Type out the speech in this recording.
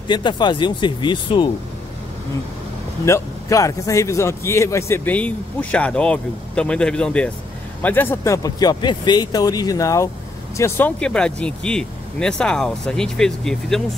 Tenta fazer um serviço. Não, claro que essa revisão aqui vai ser bem puxada, óbvio, o tamanho da revisão dessa. Mas essa tampa aqui, ó, perfeita, original. Tinha só um quebradinho aqui nessa alça. A gente fez o quê? Fizemos um